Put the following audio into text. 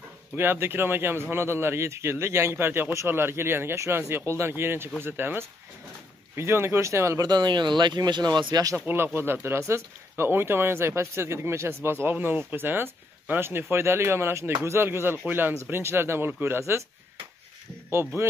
Bugun Abdukrom akamiz xonadonlariga yetib keldik. Yangi partiya qo'chqorlari kelgan ekan. Shularni sizga qo'ldan kelgancha ko'rsatamiz. Videoni ko'rishdan avval bir donagina like tugmachani bosib, yaxshilab qo'llab-quvvatlab turasiz va o'ng tomoningizdagi podpisatsiya tugmachasini bosib obuna bo'lib qo'ysangiz, mana shunday foydali va mana shunday go'zal-go'zal qo'ylarimizni birinchilardan bo'lib ko'rasiz. Xo'p, bugun.